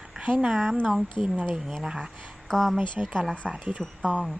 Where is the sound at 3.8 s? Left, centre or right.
Centre.